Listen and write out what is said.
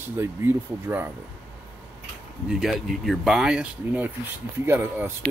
This is a beautiful driver. You're biased. You know, if you got a